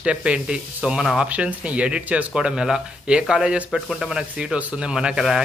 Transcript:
Step ఏంటి, so మన ఆప్షన్స్ని edit చేసుకోవడం ఎలా, ఏ కాలేజెస్ పెట్టుకుంటే మనకు సీట్ వస్తుంది, మనకు.